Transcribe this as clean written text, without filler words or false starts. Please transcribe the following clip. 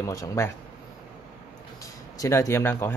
Màu trắng bạc. Trên đây thì em đang có.